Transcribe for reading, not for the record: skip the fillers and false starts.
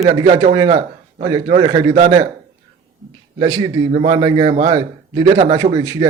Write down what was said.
အဓိကအကြောင်းရင်းကနော် ကျွန်တော် ရခိုင်ဒေသနဲ့ လက်ရှိ ဒီမြန်မာနိုင်ငံမှာ လေတပ်ဌာနချုပ်တွေရှိတဲ့